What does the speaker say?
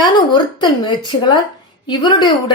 ஒருத்தல் முயற்சிகளால் இவருடைய உடல்.